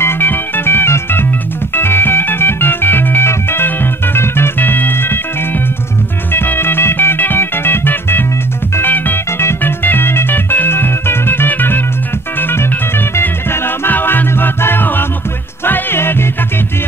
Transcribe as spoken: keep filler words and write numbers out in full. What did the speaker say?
Jatelo ma wan go tayowa mokwe, wayie gi kaka itiyo.